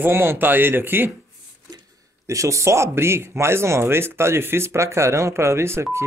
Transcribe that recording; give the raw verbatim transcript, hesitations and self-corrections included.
Vou montar ele aqui. Deixa eu só abrir mais uma vez, que tá difícil pra caramba pra abrir isso aqui.